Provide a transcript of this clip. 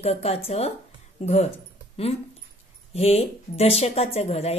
एककाचं घर, हे दशकाचं घर आहे.